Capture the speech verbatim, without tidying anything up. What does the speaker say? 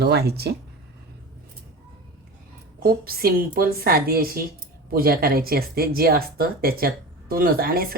व्हायची. खूप सिंपल साधी अशी पूजा करायची असते, जे असतं त्याच्यातूनच आणि.